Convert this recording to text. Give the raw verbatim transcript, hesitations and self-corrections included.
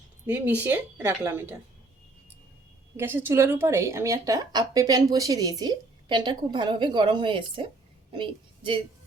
দিয়ে মিশিয়ে রাখলাম এটা। গ্যাসের চুলোর উপরেই আমি একটা আপ্পে প্যান বসিয়ে দিয়েছি। প্যানটা খুব ভালোভাবে গরম হয়ে এসছে। আমি যে